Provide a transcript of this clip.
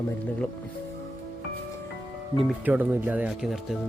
മരുന്നുകളും നിമിറ്റോടൊന്നും ഇല്ലാതെ ആക്കി നിർത്തുന്നത്.